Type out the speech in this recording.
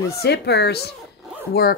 The zippers work.